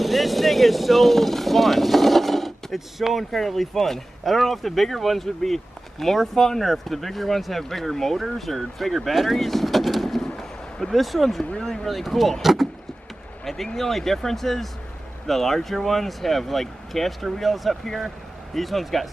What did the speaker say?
This thing is so fun. It's so incredibly fun. I don't know if the bigger ones would be more fun or if the bigger ones have bigger motors or bigger batteries, but this one's really, really cool. I think the only difference is the larger ones have like caster wheels up here. These ones got